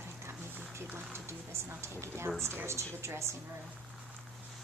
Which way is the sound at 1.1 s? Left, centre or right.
Right.